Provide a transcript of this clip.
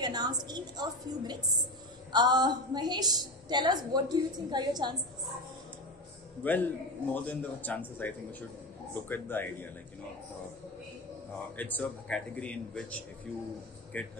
Announced in a few minutes. Mahesh, tell us, what do you think are your chances? Well, more than the chances, I think we should look at the idea. Like, it's a category in which if you get